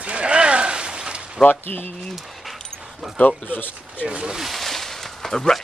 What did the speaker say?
Rocky. My belt is just... All right.